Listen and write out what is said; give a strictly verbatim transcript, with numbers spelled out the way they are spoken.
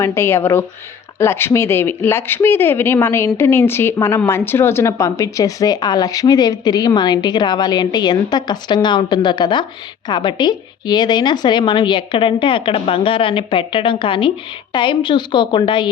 అంటే ఎవరు? లక్ష్మీదేవి. లక్ష్మీదేవిని మన ఇంటి నుంచి మనం మంచి రోజున పంపించేస్తే ఆ లక్ష్మీదేవి తిరిగి మన ఇంటికి రావాలి అంటే ఎంత కష్టంగా ఉంటుందో కదా. కాబట్టి ఏదైనా సరే మనం ఎక్కడంటే అక్కడ బంగారాన్ని పెట్టడం కానీ టైం చూసుకోకుండా.